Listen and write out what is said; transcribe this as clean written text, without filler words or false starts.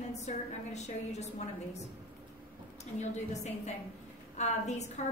Insert, I'm going to show you just one of these, and you'll do the same thing. These